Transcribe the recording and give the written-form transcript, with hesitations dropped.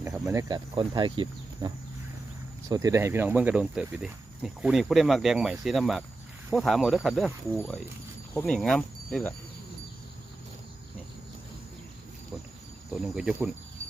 นะครับบรรยากาศคนถ่ายคลิปเนาะ ส่วนที่ได้ให้พี่น้องเบิ่งกระโดนเติบอยู่ดินี่คู่นี้ผู้ได้มักแดงใหม่สีน้ำหมากโทรถามหมดเด้อครับเด้อคู่ไอ้ครบนี่งามนี่แหละ นี่ ตัวหนึ่งก็ยกคุณ